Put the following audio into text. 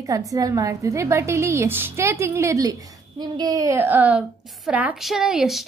Consider ಮಾಡ್ತಿದ್ರಿ. But ಇಲ್ಲಿ ಎಷ್ಟೇ ತಿಂಗಳಿರಲಿ, ನಿಮಗೆ ಫ್ರ್ಯಾಕ್ಷನಲ್ ಎಷ್ಟೇ.